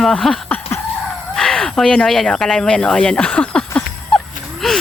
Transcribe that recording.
Oh, yan o, yan o. Kalay mo yan o, yan o.